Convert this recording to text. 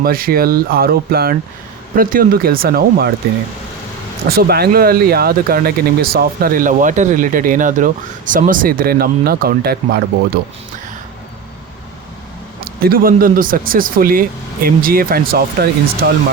Commercial RO plant, ಪ್ರತಿಯೊಂದು ಕೆಲಸ ನಾವು ಮಾಡ್ತೀನಿ. ಸೊ ಬ್ಯಾಂಗ್ಳೂರಲ್ಲಿ ಯಾವುದೇ ಕಾರಣಕ್ಕೆ ನಿಮಗೆ ಸಾಫ್ಟ್ನರ್ ಇಲ್ಲ ವಾಟರ್ ರಿಲೇಟೆಡ್ ಏನಾದರೂ ಸಮಸ್ಯೆ ಇದ್ದರೆ ನಮ್ಮನ್ನ ಕಾಂಟ್ಯಾಕ್ಟ್ ಮಾಡ್ಬೋದು. ಇದು ಬಂದೊಂದು successfully MGF and softener install.